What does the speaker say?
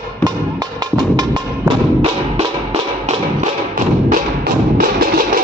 (no speech)